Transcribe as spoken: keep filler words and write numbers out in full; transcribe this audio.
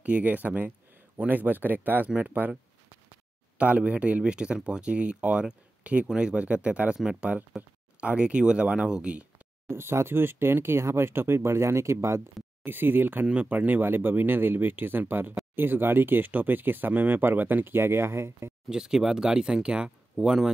किए गए समय उन्नीस बजकर इकतालीस मिनट पर तालबेहट रेलवे स्टेशन पहुंचेगी और ठीक उन्नीस बजकर तैंतालीस मिनट पर आगे की ओर रवाना होगी। साथियों, इस ट्रेन के यहाँ पर स्टॉपेज बढ़ जाने के बाद इसी रेलखंड में पड़ने वाले बबीना रेलवे स्टेशन पर इस गाड़ी के स्टॉपेज के समय में परिवर्तन किया गया है, जिसके बाद गाड़ी संख्या वन वन।